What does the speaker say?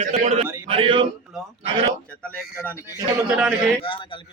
మరియు నగరం చెత్త లేకుండడానికి ఉంచడానికి. అవగాహన.